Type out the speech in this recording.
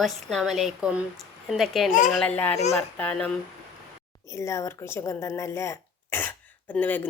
അസ്സലാമു അലൈക്കും. എന്തൊക്കെയുണ്ട് നിങ്ങളെല്ലാവരും വർത്താനം? എല്ലാവർക്കും സുഖം തന്നെയല്ലേ? ഇന്ന്.